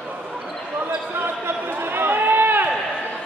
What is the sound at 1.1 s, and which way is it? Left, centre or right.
Run, right.